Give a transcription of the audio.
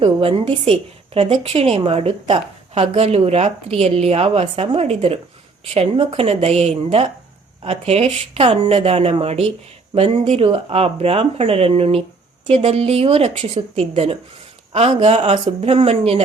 ವಂದಿಸಿ ಪ್ರದಕ್ಷಿಣೆ ಮಾಡುತ್ತಾ ಹಗಲು ರಾತ್ರಿಯಲ್ಲಿ ಆವಾಸ ಮಾಡಿದರು. ಷಣ್ಮುಖನ ದಯೆಯಿಂದ ಯಥೇಷ್ಟ ಅನ್ನದಾನ ಮಾಡಿ ಬಂದಿರುವ ಆ ಬ್ರಾಹ್ಮಣರನ್ನು ನಿತ್ಯದಲ್ಲಿಯೂ ರಕ್ಷಿಸುತ್ತಿದ್ದನು. ಆಗ ಆ ಸುಬ್ರಹ್ಮಣ್ಯನ.